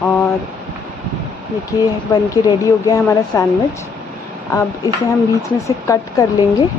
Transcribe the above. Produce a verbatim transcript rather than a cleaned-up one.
और देखिए बन के रेडी हो गया है हमारा सैंडविच। अब इसे हम बीच में से कट कर लेंगे।